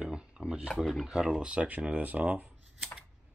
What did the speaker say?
So I'm gonna just go ahead and cut a little section of this off.